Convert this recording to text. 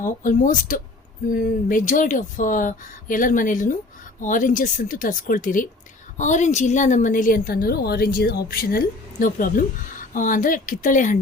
Almost majority of ಎಲ್ಲರ ಮನೇಲೂ oranges ಅಂತೂ ತರಿಸ್ಕೊಳ್ತೀರಿ. ಆರೆಂಜ್ ಇಲ್ಲ ನಮ್ಮ ಮನೇಲಿ ಅಂತ ಅನ್ನೋರು, orange optional, no problem. ಅಂದರೆ ಕಿತ್ತಳೆ ಹಣ್ಣು.